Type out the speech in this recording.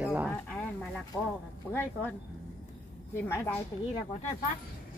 เดี๋ยวรอ ไอ้มะละกอเปื่อยก่อน ที่ไม่ได้ตีแล้วก็ใส่ผัก